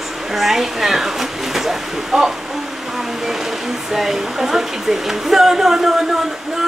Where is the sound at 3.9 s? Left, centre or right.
Centre.